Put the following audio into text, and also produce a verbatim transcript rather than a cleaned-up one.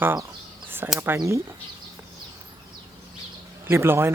ก็ใส่เข้าไปงี้ เรียบร้อย